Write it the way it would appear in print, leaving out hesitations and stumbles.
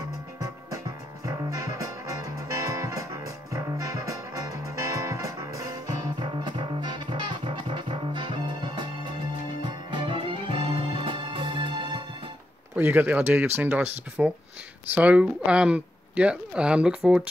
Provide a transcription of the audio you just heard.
Well, you get the idea, you've seen dices before. So, yeah, look forward